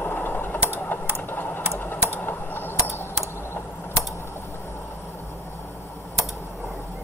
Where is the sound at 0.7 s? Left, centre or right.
Left.